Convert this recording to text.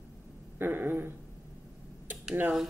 Mm-mm. No.